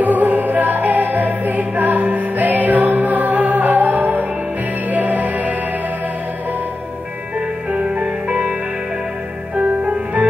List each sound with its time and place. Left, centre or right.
0.0 s music: right
7.7 s music: right
9.6 s music: right